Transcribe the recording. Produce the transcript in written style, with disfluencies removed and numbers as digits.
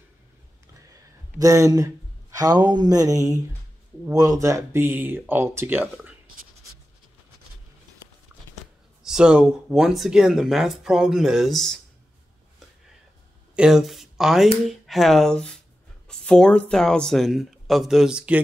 Then how many will that be altogether? So once again, the math problem is, if I have 4,000 of those